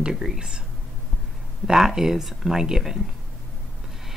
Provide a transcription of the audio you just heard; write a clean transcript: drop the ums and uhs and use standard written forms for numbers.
Degrees. That is my given.